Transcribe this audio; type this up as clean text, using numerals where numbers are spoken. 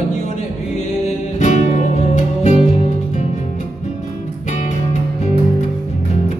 Cañones viejos.